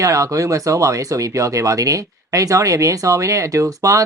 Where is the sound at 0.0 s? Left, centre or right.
Right.